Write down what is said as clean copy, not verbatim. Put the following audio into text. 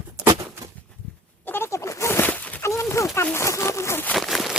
เดี๋ยวจะได้เก็บอันนี้ อันนี้มันถูกกันกระแทกท่านผู้ชม.